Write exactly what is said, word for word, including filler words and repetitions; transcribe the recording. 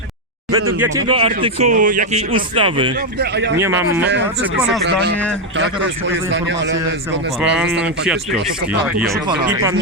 Według jakiego artykułu, jakiej ustawy nie mam... To jest pana zdanie, ja teraz Tak, to jest moje przekazuję informację zdanie, ale ono jest zgodne z temu panu. Pan Kwiatkowski J. I pan.